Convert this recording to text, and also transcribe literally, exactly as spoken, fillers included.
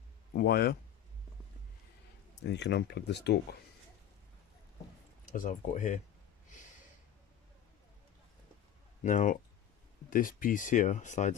wire and you can unplug the stalk, as I've got here. Now this piece here slides